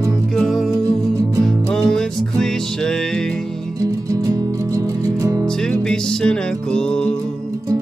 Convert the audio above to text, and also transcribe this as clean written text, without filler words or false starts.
Go. Oh, it's cliche to be cynical.